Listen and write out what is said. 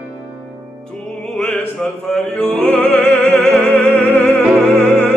Tu es malfariol.